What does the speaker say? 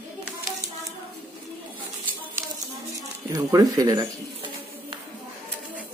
এরকম করে ফেলে রাখি।